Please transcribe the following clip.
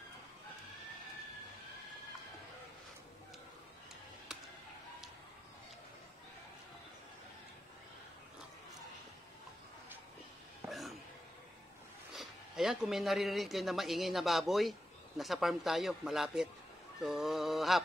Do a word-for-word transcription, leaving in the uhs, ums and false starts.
Ayan, kung may naririnig kayo na maingay na baboy, nasa farm tayo, malapit. So, hap.